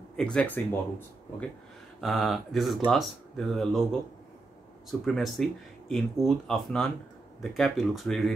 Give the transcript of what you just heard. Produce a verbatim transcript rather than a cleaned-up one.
Exact same bottles. Okay, uh, this is glass, this is a logo, Supremacy in Oud Afnan. The cap, it looks really, really.